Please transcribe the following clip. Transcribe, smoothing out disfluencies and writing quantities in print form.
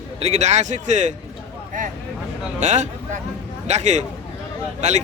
এটা কি ডাকা শিখছে? হ্যাঁ, ডাকে। তাহলে।